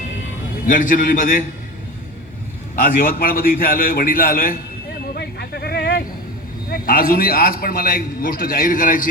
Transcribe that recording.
गडचिरोलीमध्ये, आज यवतमाळमध्ये इथे आलोय, वणीला आलोय. अजूनही आज पण मला एक गोष्ट जाहीर करायची.